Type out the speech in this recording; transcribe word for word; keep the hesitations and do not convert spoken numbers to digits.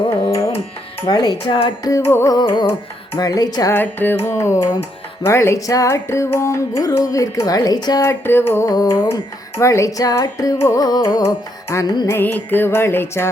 வளை சாற்றுவோம், வளை சாற்றுவோம், வளை சாற்றுவோம், குருவிற்கு வளை சாற்றுவோம், வளை சாற்றுவோம், அன்னைக்கு வளை.